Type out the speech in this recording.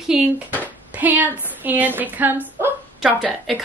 Pink pants, and it comes, oh, dropped it. It